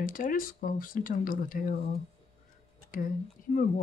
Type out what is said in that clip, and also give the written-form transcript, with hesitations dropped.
자를 수가 없을 정도로 돼요. 이렇게 힘을.